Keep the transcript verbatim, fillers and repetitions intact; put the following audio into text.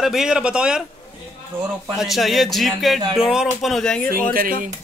अरे भैया जरा बताओ यार। ड्रॉअर ओपन है, अच्छा, ये जीप के ड्रॉअर ओपन हो जाएंगे और इसका?